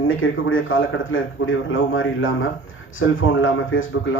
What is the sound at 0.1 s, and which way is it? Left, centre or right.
A man's voice, left.